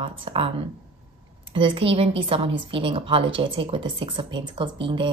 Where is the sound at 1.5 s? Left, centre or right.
Right.